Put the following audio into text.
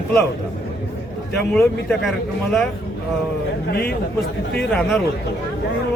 संपला होता, त्यामुळं मी त्या कार्यक्रमाला मी उपस्थिती राहणार होतो.